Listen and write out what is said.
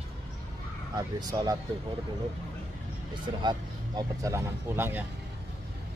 Habis sholat duhur dulu, istirahat, mau perjalanan pulang ya.